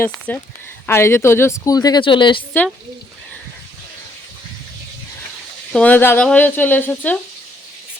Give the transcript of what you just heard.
এসছে। আর এই যে তোজো স্কুল থেকে চলে এসছে, তোমাদের দাদাভাইও চলে এসেছে।